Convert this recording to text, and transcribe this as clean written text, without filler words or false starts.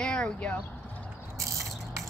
There we go.